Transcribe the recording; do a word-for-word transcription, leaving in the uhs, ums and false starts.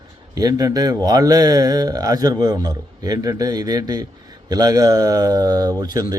ఏంటంటే వాళ్ళే ఆశ్చర్యపోయి ఉన్నారు. ఏంటంటే ఇదేంటి ఇలాగా వచ్చింది.